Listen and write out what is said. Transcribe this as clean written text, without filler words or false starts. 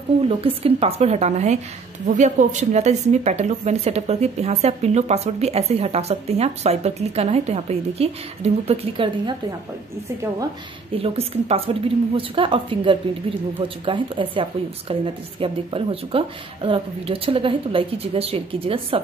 आपको lock screen password हटाना है तो वो भी आपको ऑप्शन मिला था, जिसमें पैटर्न लॉक मैंने सेटअप करके यहाँ से आप pin lock password भी ऐसे ही हटा सकते हैं। आप स्वाइप पर क्लिक करना है तो यहाँ पर ये देखिए रिमूव पर क्लिक कर देंगे आप, तो यहाँ पर इससे क्या हुआ, ये lock screen password भी रिमूव हो चुका है और फिंगरप्रिंट भी रिमूव हो चुका है। तो ऐसे आपको यूज कर लेना, जिसकी आप देख पा रहे हो चुका। अगर आपको वीडियो अच्छा लगा है तो लाइक कीजिएगा, शेयर कीजिएगा सब।